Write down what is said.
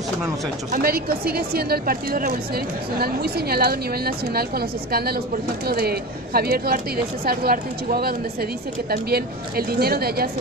Sino en los hechos. Américo, sigue siendo el Partido Revolucionario Institucional muy señalado a nivel nacional con los escándalos, por ejemplo, de Javier Duarte y de César Duarte en Chihuahua, donde se dice que también el dinero de allá se